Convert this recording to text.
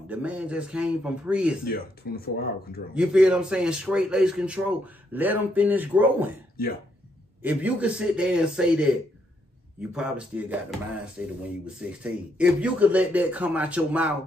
The man just came from prison. Yeah, 24-hour control. You feel what I'm saying? Straight lace control. Let him finish growing. Yeah. If you could sit there and say that, you probably still got the mind state of when you were 16. If you could let that come out your mouth.